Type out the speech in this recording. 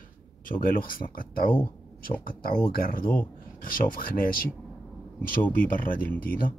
مشاو قالوا خصنا نقطعوه، مشاو قطعوه قردوه، خشاو في خناشي، مشاو بيه برا ديال المدينة.